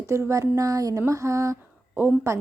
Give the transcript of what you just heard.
చతుర్వర్ణాయ నమః. ఓం.